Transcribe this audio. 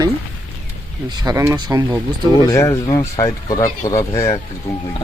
সারানো সম্ভব, বুঝতে পেরেছেন? সাইড করাত করাত হয়ে একরকম হয়ে।